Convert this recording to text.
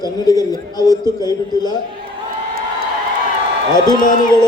ಕನ್ನಡಿಗರು ಯಾವತ್ತೂ ಕೈ ಬಿಟ್ಟಿಲ್ಲ. ಅಭಿಮಾನಿಗಳು.